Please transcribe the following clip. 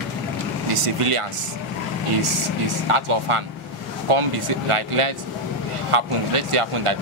The civilians is out of hand. Come be like, let's say happen that.